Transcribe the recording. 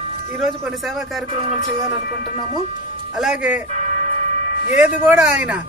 ఈరోజు కొన్ని సేవా కార్యక్రమాలు చేయాలనుకుంటున్నాము. అలాగే ఏది కూడా ఆయన